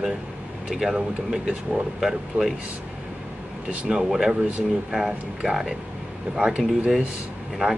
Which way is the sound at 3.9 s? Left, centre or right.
Centre.